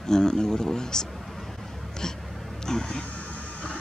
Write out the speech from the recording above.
I don't know what it was. But, alright.